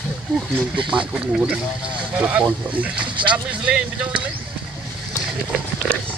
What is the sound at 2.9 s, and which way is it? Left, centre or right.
Speech, right.